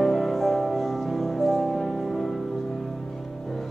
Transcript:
(no speech)